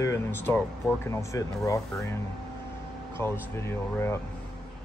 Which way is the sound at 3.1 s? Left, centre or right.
Centre.